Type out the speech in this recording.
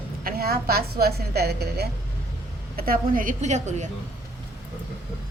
आणि ह्या पाच सुवासिनी तयार केलेल्या आहे. आता आपण ह्याची पूजा करूया.